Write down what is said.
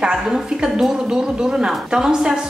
Não fica duro, duro, duro não. Então não se assuste.